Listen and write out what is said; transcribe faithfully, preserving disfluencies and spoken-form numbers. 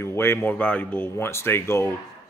Way more valuable once they go.